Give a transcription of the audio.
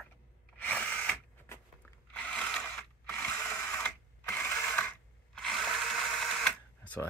So I